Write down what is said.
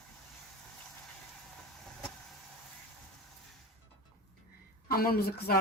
Hamurumuzu kızarttık.